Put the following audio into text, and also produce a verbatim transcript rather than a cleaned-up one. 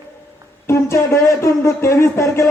तुमच्या डोळ्यातून तेवीस तारखेला.